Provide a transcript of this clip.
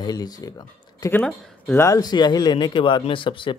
लीजिएगा, ठीक है ना। लाल स्याही लेने के बाद में सबसे